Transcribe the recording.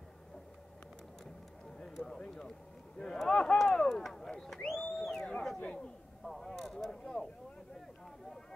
Let it go.